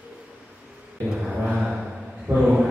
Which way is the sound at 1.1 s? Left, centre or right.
Centre.